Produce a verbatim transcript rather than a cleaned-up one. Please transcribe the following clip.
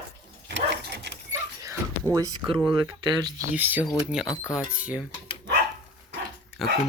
Ось кролик теж з'їв сьогодні акацію. А кому